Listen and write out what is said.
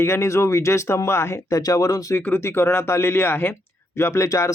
ठिकाणी जो विजयस्तंभ आहे त्याच्यावरून स्वीकृती करण्यात आलेली आहे. जो आपले चार.